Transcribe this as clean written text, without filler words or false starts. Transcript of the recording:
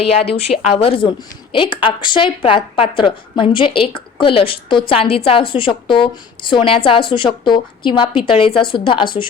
या दिवशी आवर्जून एक अक्षय पात्र म्हणजे एक कलश, तो चांदीचा असू शकतो, सोन्याचा असू शकतो किंवा पितळेचा सुद्धा असू शकतो.